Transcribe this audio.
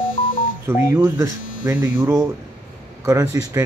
So we use this when the euro currency strength.